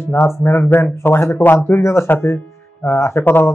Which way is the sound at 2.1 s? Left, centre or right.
Left.